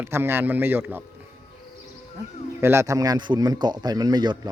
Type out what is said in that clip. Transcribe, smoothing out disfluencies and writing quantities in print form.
ทำงานมันไม่หยดหรอก เวลาทำงานฝุ่นมันเกาะไปมันไม่หยดหรอก